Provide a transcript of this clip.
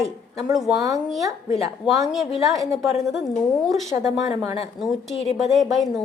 നമ്മൾ വാങ്ങിയ വില എന്ന് പറയുന്നത് 100%. 120 ബൈ.